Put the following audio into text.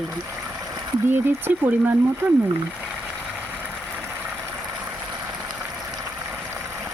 দিয়ে দিচ্ছি পরিমাণ মতো নুন।